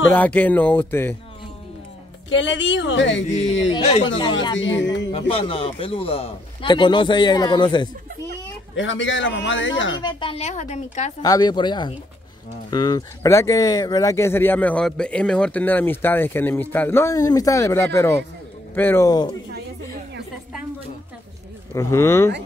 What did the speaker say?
¿Verdad que no usted? ¿Qué le dijo? Heidi, Campana, peluda. ¿Te conoce ella y la conoces? Sí. Es amiga de la mamá de ella. No vive tan lejos de mi casa. Ah, vive por allá. Sí. ¿Verdad que sería mejor, es mejor tener amistades que enemistades? No, enemistades, ¿verdad? Pero. Usted es tan bonita.